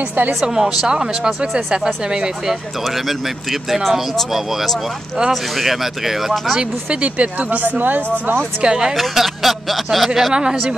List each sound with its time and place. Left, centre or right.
0.4 s speech: centre
0.8 s speech: centre
5.3 s speech: centre
6.9 s speech: right
8.6 s speech: right
8.9 s speech: centre
10.3 s speech: centre